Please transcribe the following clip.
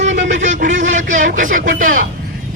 ನಮಗೆ ಗುಡಿ ಉಳಕ್ಕೆ ಅವಕಾಶ ಕೊಟ್ಟ.